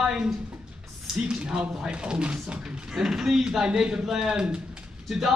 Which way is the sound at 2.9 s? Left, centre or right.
Centre.